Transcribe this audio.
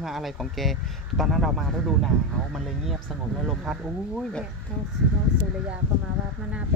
มาอะไรของแก ตอนนั้นเรามาฤดูหนาว มันเลยเงียบสงบแล้วลมพัดอุ้ยแบบ เนี่ยน้องสุริยาก็มาว่ามานาไป